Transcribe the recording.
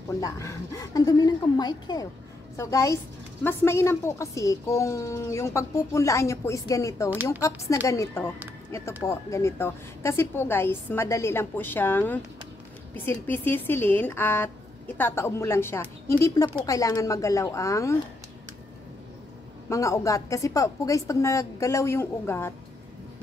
Punla. Ang dumi ng kamay ko. So guys, mas mainam po kasi kung yung pagpupunlaan nyo po is ganito, yung cups na ganito. Ito po, ganito. Kasi po guys, madali lang po siyang pisil-pisilin at itataob mo lang siya. Hindi na po kailangan magalaw ang mga ugat. Kasi po guys, pag naggalaw yung ugat,